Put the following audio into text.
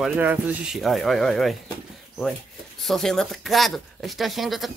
Agora já vai fazer xixi. Ai, ai, ai, ai. Oi. Estou sendo atacado. Estou sendo atacado.